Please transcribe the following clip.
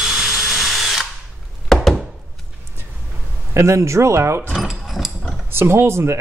And then drill out some holes in the